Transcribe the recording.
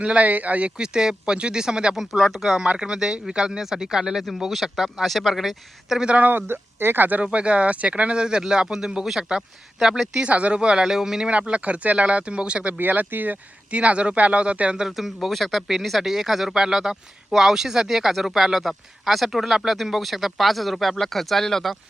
आणलेला आहे. 21 ते 25 दिवसामध्ये आपण प्लॉट मार्केटमध्ये विकण्यासाठी काढलेला आहे, तुम्ही बघू शकता अशा प्रकारे. तर मित्रांनो, 1000 रुपये शेकड्याने जरी धरलं आपण, तुम्ही बघू शकता, तर आपले 30,000 रुपये व्हायला लागले. मिनिमम आपला खर्च यायला लागला. तुम्ही बघू शकता, बियाला 3000 रुपये आला होता. त्यानंतर तुम्ही बघू शकता, पेरणीसाठी 1000 रुपये आला होता व औषधसाठी 1000 रुपये आला होता. असा टोटल आपला तुम्ही बघू शकता 5000 रुपये आपला खर्च आलेला होता.